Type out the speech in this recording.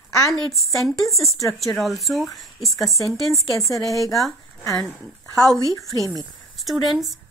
And its sentence structure also, इसका sentence कैसे रहेगा and how we frame it. Students,